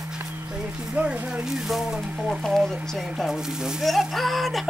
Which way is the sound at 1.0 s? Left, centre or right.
Centre.